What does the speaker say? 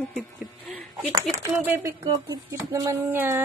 Cute, cute. Cute, cute mo, baby ko. Cute, cute naman niya.